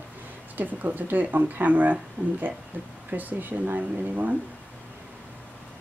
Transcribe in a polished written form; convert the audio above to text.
It's difficult to do it on camera and get the precision I really want.